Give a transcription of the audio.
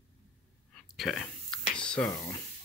Okay, so.